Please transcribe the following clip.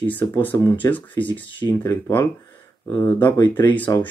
Să pot să muncesc fizic și intelectual, da, păi 3 sau